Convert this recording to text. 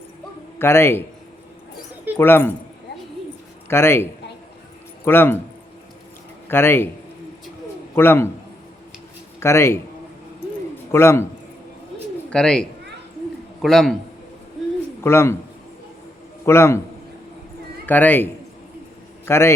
கரை, குளம், கரை, குளம், கரை, குளம், கரை, குளம், கரை, குளம், குளம், குளம், குளம், கரை, கரை.